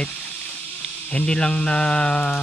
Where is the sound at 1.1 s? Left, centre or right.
Left.